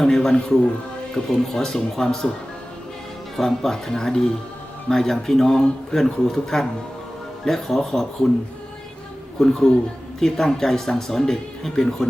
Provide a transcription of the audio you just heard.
ในวันครูกระผมขอส่งความสุข ความปรารถนาดีมายังพี่น้องเพื่อนครูทุกท่าน และขอขอบคุณ คุณครูที่ตั้งใจสั่งสอนเด็กให้เป็นคน